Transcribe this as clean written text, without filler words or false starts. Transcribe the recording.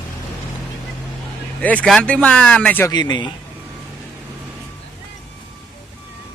Wis ganti maneh jok ini.